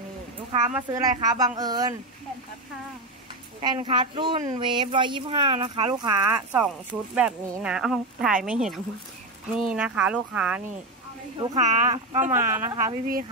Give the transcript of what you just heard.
นี่ลูกค้ามาซื้ออะไรคะบังเอิญ แผ่นคัดค่ะ แผ่นคลัตช์รุ่นเวฟ125นะคะ ลูกค้า2ชุดแบบนี้นะเอาถ่ายไม่เห็น นี่นะคะ ลูกค้านี่ ลูกค้าก็มานะคะ พี่ๆ